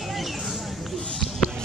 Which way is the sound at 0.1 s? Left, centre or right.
Centre.